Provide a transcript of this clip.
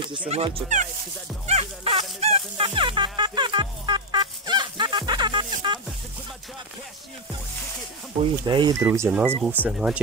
Сигнальчик. По ідеї, друзі, у нас був сигнальчик.